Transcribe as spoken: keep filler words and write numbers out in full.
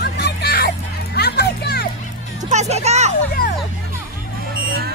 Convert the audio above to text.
Abaikan! Abaikan! Cepat sikit, Kak.